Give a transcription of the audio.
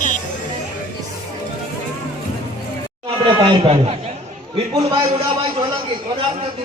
આપણે બહાર પાડ્યું. વિપુલભાઈ રૂડાભાઈ સોલંકી. કોને?